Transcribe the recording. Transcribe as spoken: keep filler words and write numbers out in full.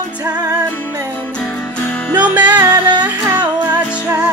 Time, and no matter how I try.